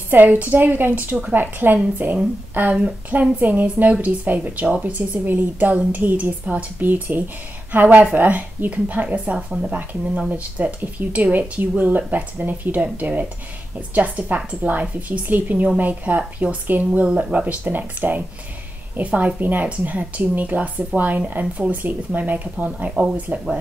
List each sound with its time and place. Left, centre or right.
0.1 s a woman's voice: right
17.0 s speech: centre